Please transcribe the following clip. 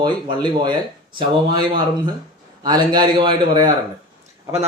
വള്ളി പോയാൽ ശവമായി മാറുമെന്ന് ആലങ്കാരികമായിട്ട് പറയാറുണ്ട്. അപ്പം.